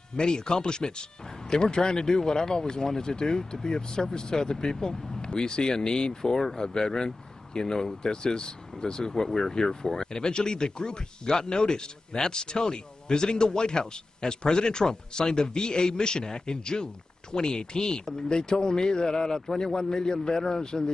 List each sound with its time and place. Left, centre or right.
0.1 s a man's voice: left